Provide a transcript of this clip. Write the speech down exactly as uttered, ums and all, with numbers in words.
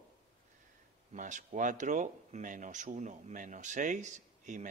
Más cuatro, menos uno, menos seis y menos.